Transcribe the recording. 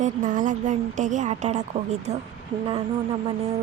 4 ಗಂಟೆಗೆ ಆಟ ಆಡೋಕೆ ಹೋಗಿದ್ದು ನಾನು, ನಮ್ಮ ಮನೆಯವರು.